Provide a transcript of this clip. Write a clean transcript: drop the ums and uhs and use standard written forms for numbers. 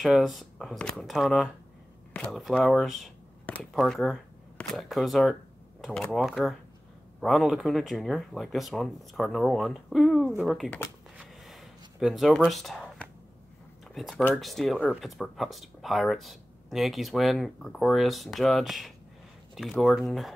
Jose Quintana, Tyler Flowers, Dick Parker, Zach Cozart, Taijuan Walker, Ronald Acuna Jr., like this one. It's card number 1. Woo, the rookie gold. Ben Zobrist, Pittsburgh Steelers, Pittsburgh Pirates. Yankees win, Gregorius and Judge, D. Gordon,